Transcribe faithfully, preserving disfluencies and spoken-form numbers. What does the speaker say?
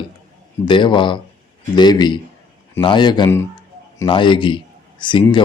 தேவா தேவி, நாயகன் நாயகி, சிங்க.